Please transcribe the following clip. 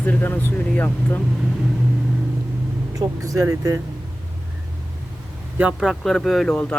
Isırganın suyunu yaptım. Çok güzel idi. Yaprakları böyle oldu.